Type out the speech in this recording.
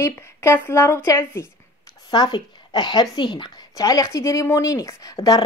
كاس لاروب تاع الزيت. صافي احبسي هنا. تعالي أختي ديري مونينيكس.